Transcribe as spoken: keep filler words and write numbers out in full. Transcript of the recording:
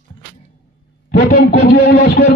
প্রথম কচিবাবু লস্কর।